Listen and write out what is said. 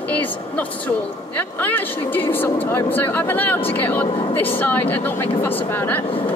is not at all. Yeah, I actually do sometimes, so I'm allowed to get on this side and not make a fuss about it.